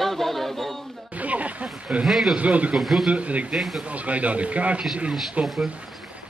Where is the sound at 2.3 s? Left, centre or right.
Right.